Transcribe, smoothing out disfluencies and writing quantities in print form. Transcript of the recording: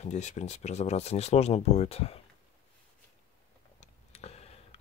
Здесь, в принципе, разобраться несложно будет.